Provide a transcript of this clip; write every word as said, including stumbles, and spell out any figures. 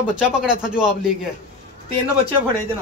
बच्चा पकड़ा था जो आप ले गए। तीन बच्चे ਫੜੇ। जनाब।